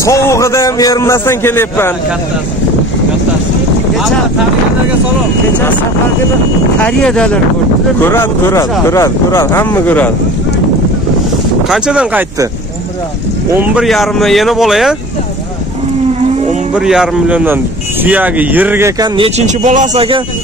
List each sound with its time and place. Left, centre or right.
0.0 s speech: centre
6.8 s speech: centre
11.7 s speech: centre
13.6 s speech: centre
16.7 s speech: centre; by 20.2 s right